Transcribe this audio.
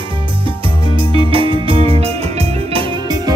(no speech)